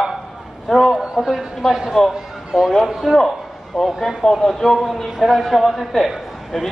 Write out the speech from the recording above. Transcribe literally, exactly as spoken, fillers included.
そのことにつきましても、よっつの憲法の条文に照らし合わせて。